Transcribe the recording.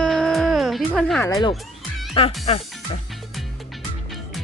พี่คนหาอะไรลูก อ่ะอ่ะอ่ะ